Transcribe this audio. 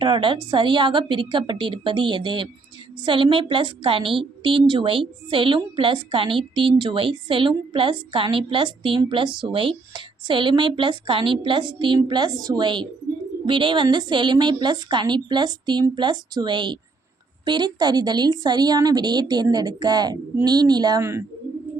சொற்றொடர் சரியாக பிரிக்கப்பட்டிருப்பது எது? செழுமை ப்ளஸ் கனி தீஞ்சுவை, செழும் ப்ளஸ் கனி தீஞ்சுவை, செழும் ப்ளஸ் கனி plus theme plus சுவை, செழுமை ப்ளஸ் கனி plus theme plus சுவை. விடை வந்து செழுமை ப்ளஸ் கனி plus theme plus சுவை. பிரித்தறிதலில் சரியான விடையை தேர்ந்தெடுக்க. நீ நிலம்.